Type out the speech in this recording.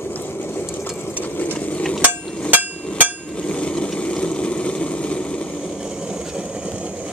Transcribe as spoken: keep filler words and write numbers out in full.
(no speech)